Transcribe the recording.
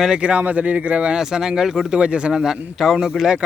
மேலே கிராமத்தில் இருக்கிற சனங்கள் கொடுத்து வச்ச சனம் தான். டவுனுக்குள்ளே.